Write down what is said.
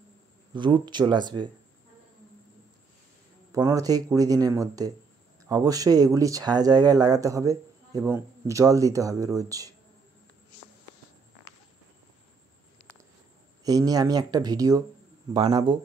Root চলে আসবে 15 থেকে 20 দিনের মধ্যে। অবশ্যই এগুলি ছায়া জায়গায় লাগাতে হবে এবং জল দিতে হবে রোজ। এই নিয়ে আমি একটা ভিডিও বানাবো।